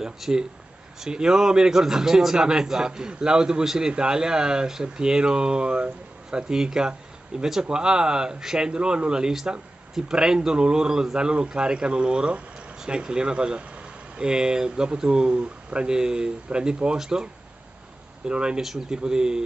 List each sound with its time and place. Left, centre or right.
0.0 s a man's voice: centre
18.3 s a man's voice: centre